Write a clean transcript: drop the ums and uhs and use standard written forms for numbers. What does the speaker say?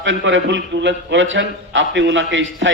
করে ভুল করেছেন, আপনি উনাকে স্থায়ী।